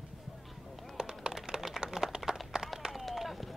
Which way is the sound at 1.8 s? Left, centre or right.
Centre.